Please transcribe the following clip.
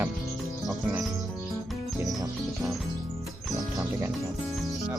ออกข้างใน เห็นครับ จะพา ลองทำด้วยกันครับ